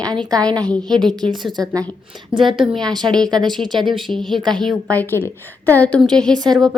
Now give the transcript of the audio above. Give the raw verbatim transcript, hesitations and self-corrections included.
आणि काय नाही हे देखील सुचत नाही. जर तुम्ही आषाढी एकादशीच्या दिवशी हे काही उपाय केले तर तुमचे हे सर्व.